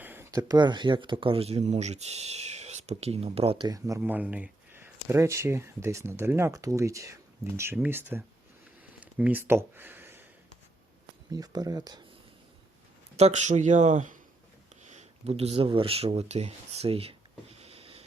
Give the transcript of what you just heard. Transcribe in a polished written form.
Тепер, як то кажуть, він може спокійно брати нормальні речі, десь на дальняк тулить, в інше місце, місто. І вперед. Так що я буду завершувати цей.